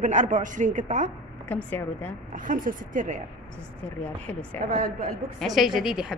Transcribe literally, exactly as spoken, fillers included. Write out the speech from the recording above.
أربعة وعشرين قطعة. كم سعره ده؟ خمسة وستين ريال. خمسة وستين ريال، حلو سعره. طبعا الب- ال box يعني شيء جديد يا.